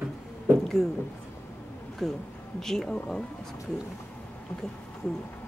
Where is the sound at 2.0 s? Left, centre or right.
Centre.